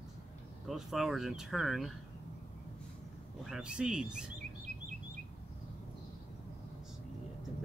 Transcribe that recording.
Those flowers in turn will have seeds. Let's see, I think